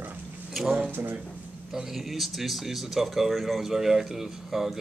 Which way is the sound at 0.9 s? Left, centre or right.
Right.